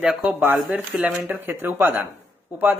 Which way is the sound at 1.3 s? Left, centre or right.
Right.